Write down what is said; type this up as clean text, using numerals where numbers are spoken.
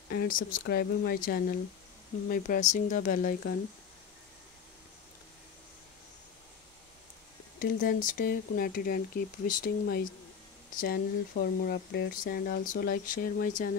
And subscribe my channel by pressing the bell icon. Till then, stay connected and keep visiting my channel for more updates, and also like, share my channel.